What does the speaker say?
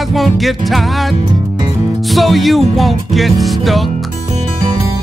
Won't get tired, so you won't get stuck.